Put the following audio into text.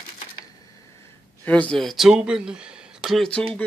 Here's the tubing, clear tubing.